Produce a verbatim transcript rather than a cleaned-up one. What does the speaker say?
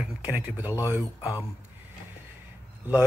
Connected with a low, um, low.